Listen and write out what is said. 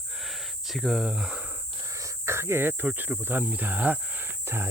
지금 크게 돌출을 못합니다. 자,